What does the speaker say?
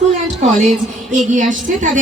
School and college এগিয়ে আসছে তাদের।